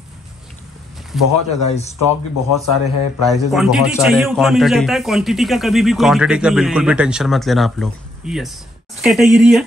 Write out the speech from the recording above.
बहुत है guys, stock भी बहुत सारे हैं, प्राइसेस भी बहुत सारे, क्वांटिटी चाहिए उतना मिल जाता है, क्वांटिटी का कभी भी कोई दिक्कत नहीं क्वांटिटी का बिल्कुल भी आएगा। टेंशन मत लेना आप लोग। यस, कैटेगरी है।